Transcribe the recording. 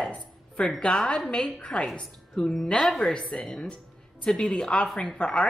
For God made Christ, who never sinned, to be the offering for our